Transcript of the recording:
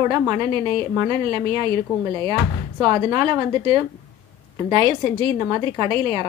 மனநிலைமையாக இருக்குங்க இல்லையா? ஸோ அதனால வந்துட்டு தயவு செஞ்சு இந்த மாதிரி கடையில் யாராவது.